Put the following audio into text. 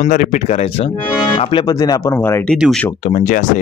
दोनदा रिपीट करायचं. आपल्या पद्धतीने आपण व्हरायटी देऊ शकतो. म्हणजे असं.